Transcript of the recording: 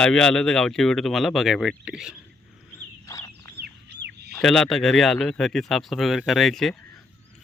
गावी आलो तर गावचे व्हिडिओ तुम्हाला बघायला भेटतील. चला, आता घरी आलो आहे, घरची साफसफाई वगैरे करायची.